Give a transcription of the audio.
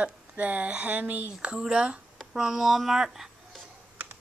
The Hemi Cuda from Walmart.